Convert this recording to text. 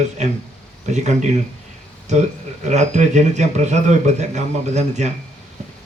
એમ પછી કન્ટિન્યુ. તો રાત્રે જેને ત્યાં પ્રસાદ હોય બધા ગામમાં બધાને ત્યાં.